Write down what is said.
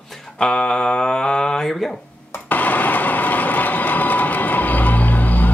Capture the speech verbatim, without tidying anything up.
Uh, here we go.